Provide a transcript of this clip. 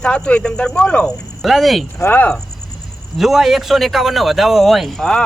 થતું હોય તમે તાર બોલો. ભલાજી. હા. જો આ 151 નો વધાવો હોય. હા.